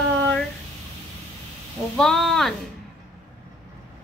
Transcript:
Move on.